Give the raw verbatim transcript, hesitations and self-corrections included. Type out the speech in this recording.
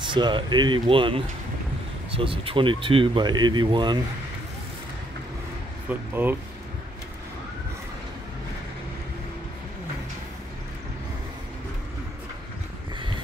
It's uh, eighty-one, so it's a twenty-two by eighty-one foot boat.